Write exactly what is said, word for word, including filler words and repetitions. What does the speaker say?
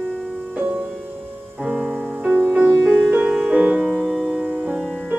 (no speech)